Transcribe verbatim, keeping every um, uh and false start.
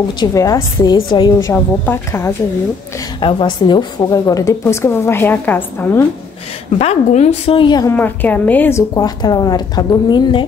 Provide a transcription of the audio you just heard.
Tiver aceso, aí eu já vou pra casa, viu? Aí eu vou acender o fogo agora, depois que eu vou varrer a casa, tá um bagunça e arrumar aqui a mesa, o quarto, a Leonardo tá dormindo, né?